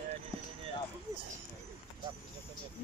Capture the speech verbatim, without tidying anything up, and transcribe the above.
Nie, nie, nie, nie, nie.